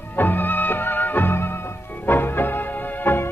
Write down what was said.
(no speech)